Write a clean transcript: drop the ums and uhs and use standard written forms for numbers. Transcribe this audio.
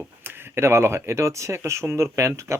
এটা ভালো হয়। এটা হচ্ছে একটা সুন্দর প্যান্ট।